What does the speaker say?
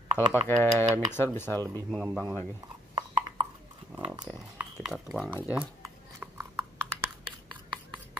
Kalau pakai mixer bisa lebih mengembang lagi. Oke, kita tuang aja.